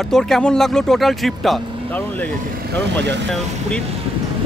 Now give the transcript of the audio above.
তোর কেমন লাগলো টোটাল ট্রিপটা? দারুণ লেগেছে, দারুণ মজা। পুরীর।